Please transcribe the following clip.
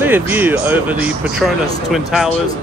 Clear view over the Petronas Twin Towers.